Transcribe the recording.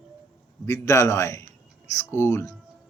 বিদ্যালয়, স্কুল।